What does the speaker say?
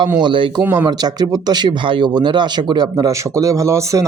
আসসালামু আলাইকুম আমার চাকরি প্রত্যাশী ভাই ও বোনেরা, আশা করি আপনারা সকলে ভালো আছেন।